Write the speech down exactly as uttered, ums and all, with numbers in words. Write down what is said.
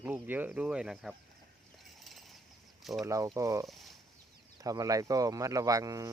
ลูกเยอะด้วยนะครับ ก็เราก็ ทำอะไรก็มัดระวัง